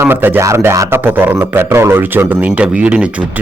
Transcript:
ജാറിന്റെ അടപ്പ് തുറന്ന് പെട്രോൾ ഒഴിച്ചുകൊണ്ട് നിന്റെ വീടിന് ചുറ്റും.